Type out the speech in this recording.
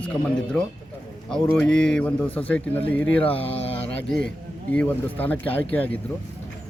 ಬಂದಿದ್ದರು. ಅವರು ಈ ಒಂದು ಸೊಸೈಟಿನಲ್ಲಿ ಹಿರಿಯರಾಗಿ ಈ ಒಂದು ಸ್ಥಾನಕ್ಕೆ ಆಯ್ಕೆಯಾಗಿದ್ದರು.